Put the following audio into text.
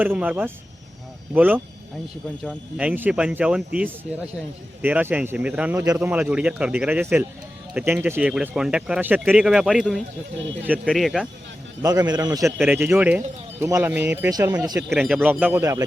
तुम्हारे पास? बोलो. 8055. 805530. 1380. 1380. मित्रांनो, जर तुम्हाला जोडी जर खरेदी करायची असेल तर त्यांच्याशी एक वेळेस कॉन्टॅक्ट करा. शेतकरी आहे का व्यापारी तुम्ही? शेतकरी आहे का? बघा मित्रांनो, शेतकऱ्याची जोड आहे. तुम्हाला मी स्पेशल म्हणजे शेतकऱ्यांच्या ब्लॉग दाखवतोय आपल्या.